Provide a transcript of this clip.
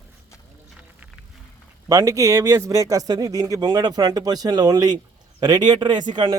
బండికి ABS brake వస్తుంది. దీనికి ముంగట ఫ్రంట్ పొజిషన్లో only radiator AC.